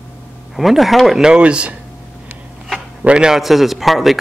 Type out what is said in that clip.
I wonder how it knows. Right now it says it's partly